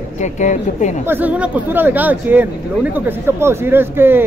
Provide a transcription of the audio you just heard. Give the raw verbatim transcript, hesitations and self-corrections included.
¿Qué, qué, qué opinas? Pues es una postura de cada quien. Lo único que sí te puedo decir es que